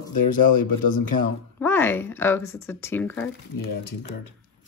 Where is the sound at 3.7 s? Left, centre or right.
Left.